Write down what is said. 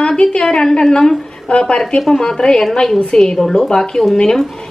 ആദ്യത്തെ ആ രണ്ടെണ്ണം പരത്തിയപ്പോൾ മാത്രമേ എണ്ണ യൂസ് ചെയ്തുള്ളൂ. ബാക്കി ഒന്നിനും.